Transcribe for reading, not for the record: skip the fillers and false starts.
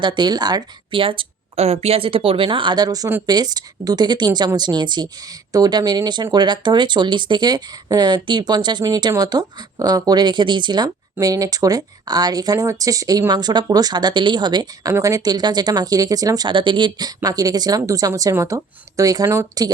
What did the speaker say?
তেল আর পেঁয়াজ এতে পড়বে না, আদা রসুন পেস্ট 2 থেকে 3 চামচ নিয়েছি। তো ওটা মেরিনেশন করে রাখতে হবে 40 থেকে 50 মিনিটের মতো করে রেখে দিয়েছিলাম মেরিনেট করে। আর এখানে হচ্ছে এই মাংসটা পুরো সাদা তেলেই হবে। আমি ওখানে তেলটা যেটা মাখিয়ে রেখেছিলাম সাদা তেলই মাখিয়ে রেখেছিলাম 2 চামচের মতো। তো এখানেও ঠিক।